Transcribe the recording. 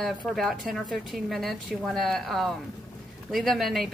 For about 10 or 15 minutes, you want to leave them in a